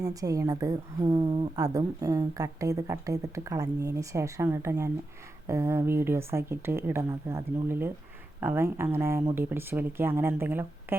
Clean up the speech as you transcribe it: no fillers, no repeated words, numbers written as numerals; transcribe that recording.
ഞാൻ ചെയ്യണത്. അതും കട്ട് ചെയ്ത് കട്ട് ചെയ്തിട്ട് കളഞ്ഞതിന് ശേഷമാണ് കേട്ടോ ഞാൻ വീഡിയോസാക്കിയിട്ട് ഇടണത്. അതിനുള്ളിൽ അവൻ അങ്ങനെ മുടി പിടിച്ച് വലിക്കുക, അങ്ങനെ എന്തെങ്കിലുമൊക്കെ.